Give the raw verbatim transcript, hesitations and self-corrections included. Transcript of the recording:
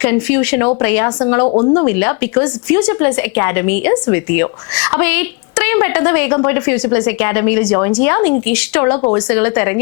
കൺഫ്യൂഷനോ പ്രയാസങ്ങളോ ഒന്നുമില്ല, because Future Plus Academy is with you. അപ്പോൾ എത്രയും പെട്ടെന്ന് വേഗം പോയിട്ട് ഫ്യൂച്ചർ പ്ലസ് അക്കാഡമിയിൽ ജോയിൻ ചെയ്യുക. നിങ്ങൾക്ക് ഇഷ്ടമുള്ള കോഴ്സുകൾ തിരഞ്ഞെടുക്കുക.